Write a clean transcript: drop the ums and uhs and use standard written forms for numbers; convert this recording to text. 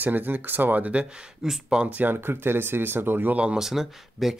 Senedinin kısa vadede üst bant yani 40 TL seviyesine doğru yol almasını bekliyoruz.